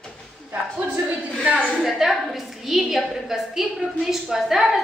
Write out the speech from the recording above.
Так, отже, ви дізналися, так, прислів'я, приказки про книжку, а зараз.